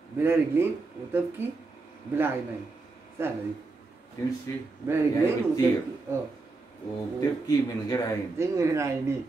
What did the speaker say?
بلا رجلين وتبكي بلا عينين. سهلة دي. تمشي بلا رجلين يعني بتطير. وتبكي، آه. وبتبكي من غير عين. تبكي من عينين.